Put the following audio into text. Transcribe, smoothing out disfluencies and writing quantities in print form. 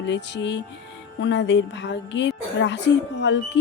চলেছি ওনাদের ভাগ্যের রাশিফল কি।